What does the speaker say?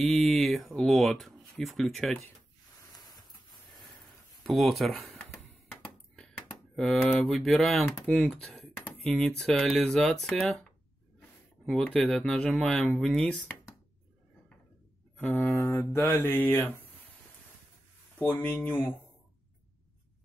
И load. И включать плоттер. Выбираем пункт инициализация. Вот этот. Нажимаем вниз. Далее по меню.